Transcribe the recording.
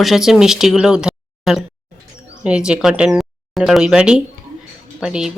বসেছে মিষ্টিগুলো উদ্ধার। এই যে কন্টেনার ওই বাড়ি বাড়ি।